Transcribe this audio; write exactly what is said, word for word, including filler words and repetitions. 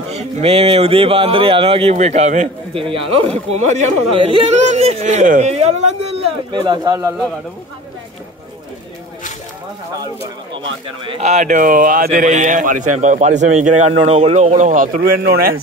මේ මේ උදේ පාන්දරේ යනවා කියපු එක මේ. ඉතින් යනවා කොහොම හරි යනවා. එළියනවා. එළියනවා මේ ලසාල් අල්ලා කඩමු. අඩෝ ආදරෙයි. පරිස්සමෙන් පරිස්සමෙන් ඉගෙන ගන්න ඕන ඕගොල්ලෝ. ඕගොල්ලෝ සතුටු වෙන්න ඕනේ.